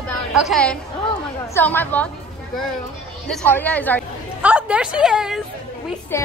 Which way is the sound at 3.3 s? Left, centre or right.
Centre.